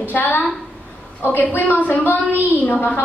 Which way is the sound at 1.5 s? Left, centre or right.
Left.